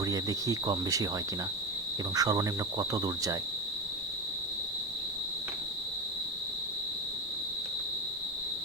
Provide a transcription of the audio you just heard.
ঘুরিয়ে দেখি কম বেশি হয় কিনা এবং সর্বনিম্ন কত দূর যায়।